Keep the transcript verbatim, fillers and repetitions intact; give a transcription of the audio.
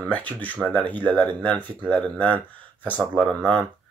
Məkir düşmənlərin hiylələrindən, fitnələrindən, fəsadlarından.